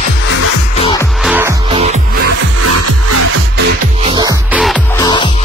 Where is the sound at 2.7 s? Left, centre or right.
Right.